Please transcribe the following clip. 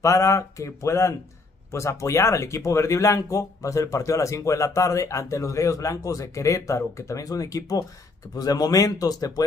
Para que puedan pues apoyar al equipo verde y blanco. Va a ser el partido a las 5 de la tarde ante los Gallos Blancos de Querétaro, que también es un equipo que pues de momentos te puede